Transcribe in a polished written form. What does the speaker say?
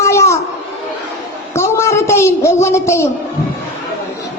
കൗമാരത്തെയും യൗവനത്തെയും.